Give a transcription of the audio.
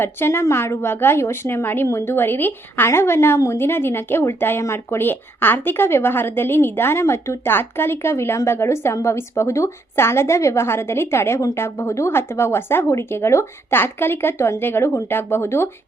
ಖರ್ಚನ್ನು ಮಾಡುವಾಗ ಯೋಚನೆ ಮಾಡಿ ಮುಂದುವರಿರಿ. ಹಣವನ್ನು ಮುಂದಿನ ದಿನಕ್ಕೆ ಉಳಿತಾಯ ಮಾಡ್ಕೊಳ್ಳಿ. ಆರ್ಥಿಕ ವ್ಯವಹಾರದಲ್ಲಿ ನಿಧಾನ ಮತ್ತು ತಾತ್ಕಾಲಿಕ ವಿಳಂಬಗಳು ಸಂಭವಿಸಬಹುದು. ಸಾಲದ ವ್ಯವಹಾರದಲ್ಲಿ ತಡೆ ಉಂಟಾಗಬಹುದು ಅಥವಾ ಹೊಸ ಹೂಡಿಕೆಗಳು ತಾತ್ಕಾಲಿಕ ತೊಂದರೆಗಳು ಉಂಟಾಗಬಹುದು.